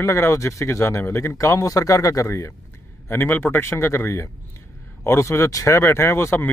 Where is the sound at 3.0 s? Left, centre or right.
Left.